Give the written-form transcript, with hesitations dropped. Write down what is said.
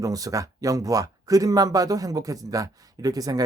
동수가 영부아 그림만 봐도 행복해진다. 이렇게 생각.